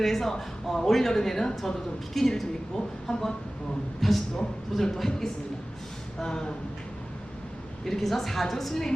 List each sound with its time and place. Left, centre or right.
0.0 s speech: centre
7.9 s a woman's voice: centre